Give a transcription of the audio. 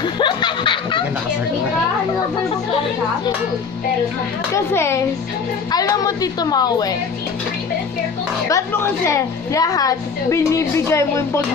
Hindi ka nakasagot. Kasi, alam mo, Tito Maue, ba't mo kasi lahat binibigay mo yung pag